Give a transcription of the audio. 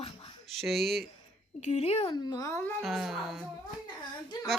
Şeyi Görüyor musun? Almamız lazım anne. Bak.